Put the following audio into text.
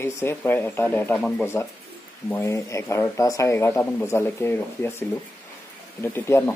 আহিছে প্ৰায় 1টা 1:30মান বজাত। মই 11টা 11:30মান বজালৈকে ৰখি আছিলোঁ, কিন্তু তেতিয়া।